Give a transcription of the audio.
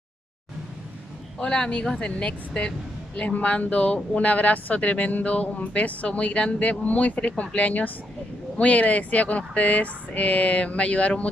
Hola amigos de Nextstep, les mando un abrazo tremendo, un beso muy grande, muy feliz cumpleaños, muy agradecida con ustedes, me ayudaron mucho.